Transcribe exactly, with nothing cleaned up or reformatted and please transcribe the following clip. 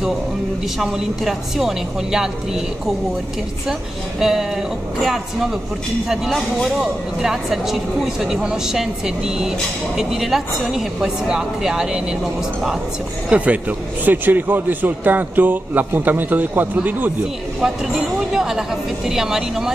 Diciamo, l'interazione con gli altri co-workers, eh, o crearsi nuove opportunità di lavoro grazie al circuito di conoscenze e di, e di relazioni che poi si va a creare nel nuovo spazio. Perfetto, se ci ricordi soltanto l'appuntamento del quattro di luglio. Sì, quattro di luglio alla caffetteria Marino.